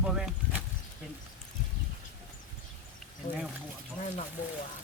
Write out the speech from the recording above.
บ่แม่นเป็นแนวบวบบ่ ให้หมักบัว